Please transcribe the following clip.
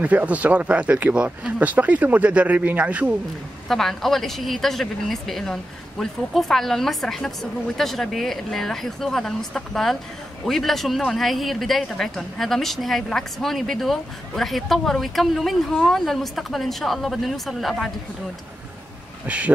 فئة الصغار، فئة الكبار، بس بقية المتدربين يعني شو؟ طبعا أول شيء هي تجربه بالنسبة لهم، والوقوف على المسرح نفسه هو تجربه اللي راح ياخذوها للمستقبل ويبلشوا من هون. هاي هي البداية تبعتهم، هذا مش نهاية، بالعكس هون بدوا وراح يتطوروا ويكملوا من هون للمستقبل ان شاء الله، بدهم يوصلوا لابعد الحدود.